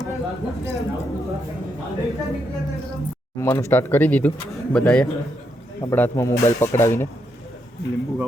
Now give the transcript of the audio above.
જમવાનું સ્ટાર્ટ કરી દીધું બધાએ, આપણા હાથમાં મોબાઈલ પકડાવીને. લીંબુ.